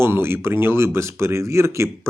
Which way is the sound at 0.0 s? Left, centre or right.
Right.